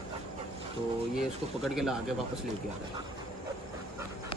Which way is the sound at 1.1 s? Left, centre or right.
Centre.